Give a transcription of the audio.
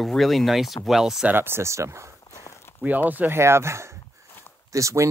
Really nice, well set up system. We also have this wind.